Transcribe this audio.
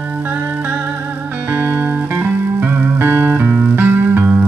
(no speech)